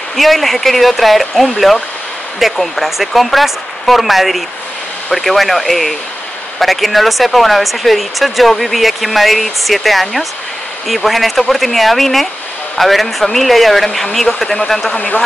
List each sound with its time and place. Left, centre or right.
0.1 s speech: centre
15.0 s speech: left